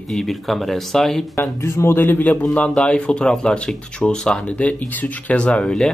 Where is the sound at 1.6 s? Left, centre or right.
Left.